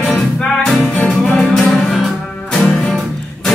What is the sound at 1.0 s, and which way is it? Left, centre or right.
Music, centre.